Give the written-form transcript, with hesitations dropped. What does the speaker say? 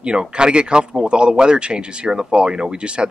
Kind of get comfortable with all the weather changes here in the fall. You know, we just had